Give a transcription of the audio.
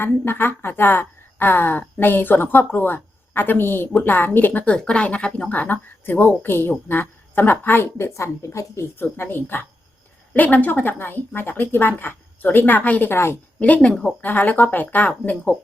นั้นนะคะ อาจจะ ในส่วนของครอบครัว อาจจะมีบุตรหลานมีเด็กมาเกิดก็ได้นะคะ พี่น้องค่ะเนาะถือว่าโอเคอยู่นะสำหรับไพ่ The Sun เป็นไพ่ที่ดีสุดนั่นเองค่ะ เลขนำโชคมาจากไหนมาจากเลขที่บ้านค่ะ ส่วนเลขหน้าไพ่เลขอะไร มีเลข16นะคะ แล้วก็89 16